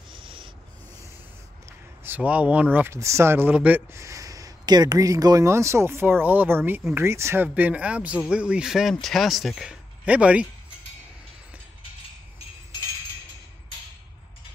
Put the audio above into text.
So I'll wander off to the side a little bit, get a greeting going on. So far, all of our meet and greets have been absolutely fantastic. Hey, buddy.